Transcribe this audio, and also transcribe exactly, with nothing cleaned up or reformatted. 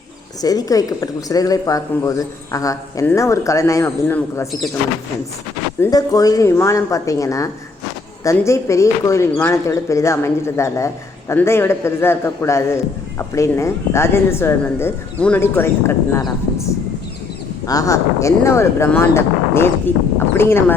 செதுக்கி வைக்கப்பட்டிருக்கும் சிலைகளை பார்க்கும்போது ஆஹா என்ன ஒரு கலைநயம் அப்படின்னு நமக்கு ரசிக்க தோணுது ஃப்ரெண்ட்ஸ். இந்த கோயிலின் விமானம் பார்த்தீங்கன்னா தஞ்சை பெரிய கோயில் விமானத்தை விட பெரிதாக அமைஞ்சிட்டதால் தந்தையை விட பெரிதாக இருக்கக்கூடாது அப்படின்னு ராஜேந்திர சோழன் வந்து மூணு அடி குறைத்து கட்டினாராம் ஃப்ரெண்ட்ஸ். ஆஹா என்ன ஒரு பிரம்மாண்டம் நேர்த்தி அப்படிங்கிற மாதிரி.